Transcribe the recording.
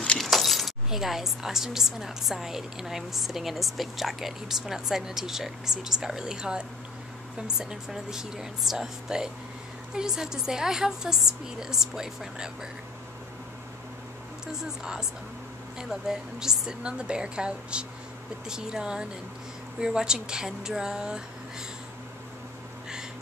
Hey guys, Austin just went outside and I'm sitting in his big jacket. He just went outside in a t-shirt because he just got really hot from sitting in front of the heater and stuff. But I just have to say, I have the sweetest boyfriend ever. This is awesome. I love it. I'm just sitting on the bear couch with the heat on, and we were watching Kendra.